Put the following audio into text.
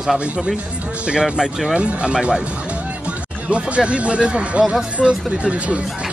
Having for me, together with my children and my wife. Don't forget, his birthday is from August 1st to the 31st.